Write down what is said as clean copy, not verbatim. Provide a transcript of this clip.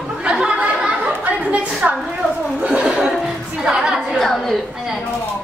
아니 근데 진짜 안 들려서. 진짜 안 들려. 아니.